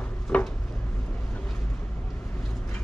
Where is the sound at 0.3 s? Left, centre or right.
Centre.